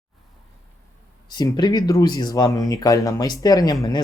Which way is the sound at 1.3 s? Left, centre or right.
Centre.